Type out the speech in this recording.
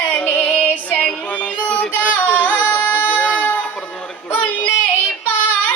Shanmukha, ഉன்னை.